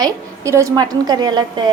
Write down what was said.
ఈరోజు mutton curry ఎలా